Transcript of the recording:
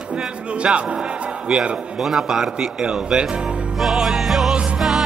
Ciao, we are Bonaparte Elve. Voglio stare.